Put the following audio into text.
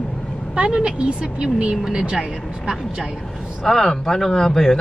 Paano naisip yung name mo na Jairus? Bakit Jairus? Paano nga ba yun?